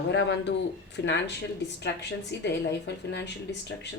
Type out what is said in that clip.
ಅವರ ಒಂದು financial distractions ಇದೆ ಲೈಫಲ್ಲಿ, ಫಿನಾನ್ಷಿಯಲ್ ಡಿಸ್ಟ್ರಾಕ್ಷನ್.